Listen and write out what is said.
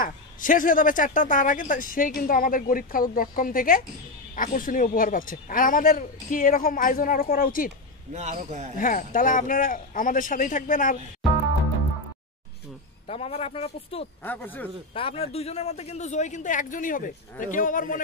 শেষ হয়ে যাবে 4টা, তার আগে সেই কিন্তু আমাদের goribkhadak.com থেকে আকর্ষণীয় উপহার পাচ্ছে। আর আমাদের কি এরকম আয়োজন আরো করা উচিত? না, আরো। হ্যাঁ, তাহলে আপনারা আমাদের সাথেই থাকবেন। আর তা মামারা আপনারা প্রস্তুত? হ্যাঁ, প্রস্তুত। তা আপনারা দুইজনের মধ্যে কিন্তু জয়ী কিন্তু একজনই হবে, কেউ আবার মনে